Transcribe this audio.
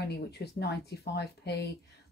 which was 95p.